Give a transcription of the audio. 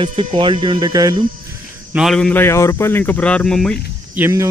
అయితే క్వాలిటీ ఉండే కాయలు 450 రూపాయలు ఇంకా ప్రారంభమై 800.